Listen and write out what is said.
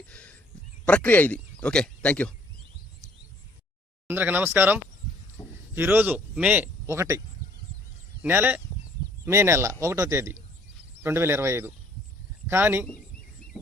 ప్రక్రియ ఇది. Okay, thank you. అందరికీ నమస్కారం. ఈరోజు మే 1 నెల, మే నెల 1వ తేదీ 2025. కానీ